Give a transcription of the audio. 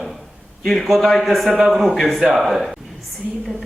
Тільки дайте себе в руки взяти. Світе.